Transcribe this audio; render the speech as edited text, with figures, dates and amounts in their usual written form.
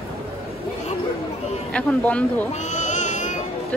এখন বন্ধ। তো।